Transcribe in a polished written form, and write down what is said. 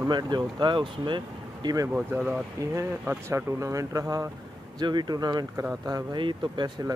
जो होता है उसमें टीमें बहुत ज़्यादा आती हैं। अच्छा टूर्नामेंट रहा, जो भी टूर्नामेंट कराता है भाई तो पैसे।